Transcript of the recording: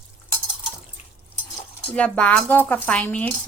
ఇలా బాగా ఒక 5 మినిట్స్.